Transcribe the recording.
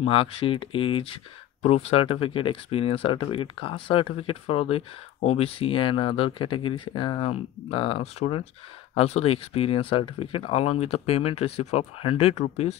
Mark sheet, age proof certificate, experience certificate, caste certificate for the OBC and other categories students, also the experience certificate, along with the payment receipt of 100 rupees.